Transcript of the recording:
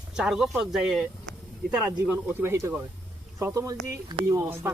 চারগো পর্যায়ে ইতারা জীবন অতিবাহিত গরে। প্রথম অইলদে ডিম অবস্থা।